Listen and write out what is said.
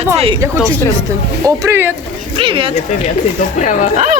Я хочу їсти. О, привіт! Привіт. Привіт,